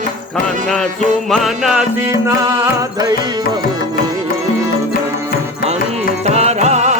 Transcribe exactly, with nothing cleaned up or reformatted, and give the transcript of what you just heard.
ಕನಸು ಮನಸಿನ ದೈವವು ನೀನೆ. ಅಂತರ.